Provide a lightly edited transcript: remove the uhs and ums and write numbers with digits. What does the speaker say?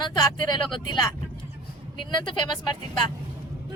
ಅಂತೂ ಆಗ್ತಿರೋ ಗೊತ್ತಿಲ್ಲ, ನಿನ್ನಂತೂ ಫೇಮಸ್ ಮಾಡ್ತೀನಿ ಬಾ.